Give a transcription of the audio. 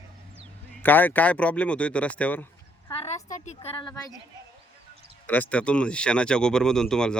काय काय प्रॉब्लेम होतो इथं रस्त्यावर? हा रस्ता ठीक करायला पाहिजे. रस्त्यातून म्हणजे शेणाच्या गोबरमधून तुम्हाला.